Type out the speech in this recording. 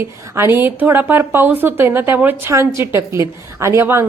आणि थोडाफार पाऊस होतोय ना, त्यामुळे छान चिटकलीत. आणि या वांग.